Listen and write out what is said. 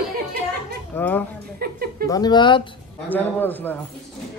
धन्यवाद। जानु पर्छ जस्तो लाग्यो।